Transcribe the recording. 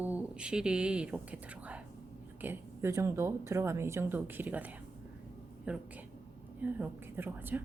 실이 이렇게 들어가요. 이렇게 요 정도 들어가면 이 정도 길이가 돼요. 이렇게 들어가죠.